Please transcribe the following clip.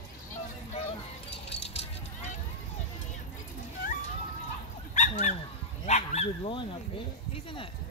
Oh, yeah, a good line up there. Isn't it?